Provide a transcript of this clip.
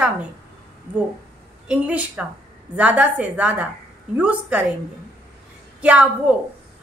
में वो इंग्लिश का ज़्यादा से ज़्यादा यूज़ करेंगे? क्या वो?